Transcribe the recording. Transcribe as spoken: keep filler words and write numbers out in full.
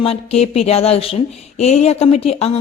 K P Radhakrishnan, area committee അംഗം.